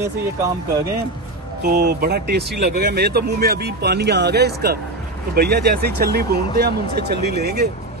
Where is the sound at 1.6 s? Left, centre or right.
Right.